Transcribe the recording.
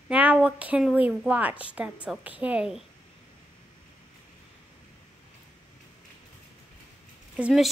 Now what can we watch that's okay? Is Miss